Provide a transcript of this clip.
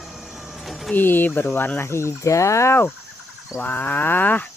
Wih, berwarna hijau. Wah.